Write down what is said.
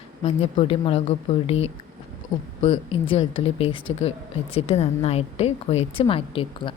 മഞ്ഞൾപ്പൊടി, മുളക് പൊടി, ഉപ്പ്, ഇഞ്ചി വെളുത്തുള്ളി പേസ്റ്റൊക്കെ വെച്ചിട്ട് നന്നായിട്ട് കുഴച്ച് മാറ്റി വെക്കുക.